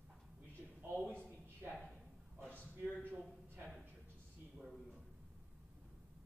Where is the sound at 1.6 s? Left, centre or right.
Right.